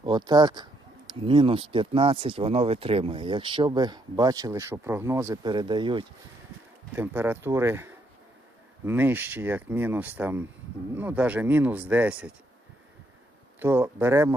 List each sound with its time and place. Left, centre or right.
0.0 s speech: centre
6.9 s speech: centre
13.6 s speech: centre